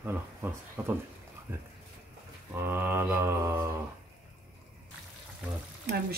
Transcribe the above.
Voilà, voilà, attendez. Voilà. Voilà.